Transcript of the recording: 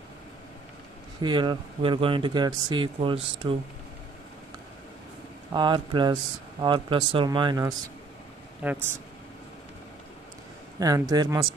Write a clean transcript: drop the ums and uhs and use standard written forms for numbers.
Here we are going to get C equals to R plus R plus or minus X, and there must